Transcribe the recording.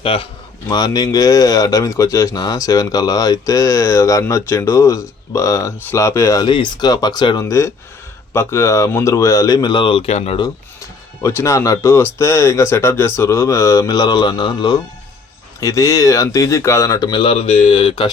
మార్నింగే అడ్డా మీదకి వచ్చేసిన 7 కల్లా. అయితే ఒక అన్న వచ్చిండు, స్లాబ్ వేయాలి, ఇసుక పక్క సైడ్ ఉంది, పక్క ముందర పోయాలి మిల్లర్ వాళ్ళకి అన్నాడు. వచ్చినా అన్నట్టు వస్తే ఇంకా సెటప్ చేస్తారు మిల్లర్ వాళ్ళు అన్న. ఇది అంత ఈజీ కాదన్నట్టు మిల్లర్ది.